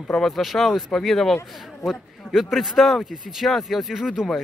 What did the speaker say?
Провозглашал, исповедовал. Вот. И вот представьте, сейчас я вот сижу и думаю,